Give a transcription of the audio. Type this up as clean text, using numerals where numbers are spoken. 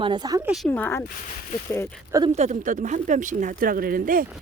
많아서 한 개씩만 이렇게 떠듬떠듬 떠듬 한 뼘씩 놔두라 그러는데.